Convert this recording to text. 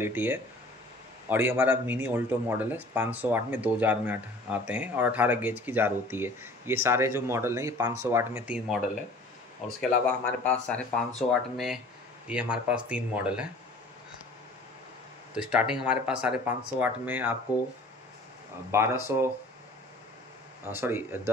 Quality है। और ये हमारा mini Alto model है, 500 वाट में 2 जार में आते हैं और 18 गेज की जार होती है। ये सारे जो मॉडल हैं ये 500 वाट में 3 मॉडल है। और उसके अलावा हमारे पास 550 वाट में ये हमारे पास 3 मॉडल है। तो स्टार्टिंग हमारे पास 550 वाट में आपको 1200 सॉरी।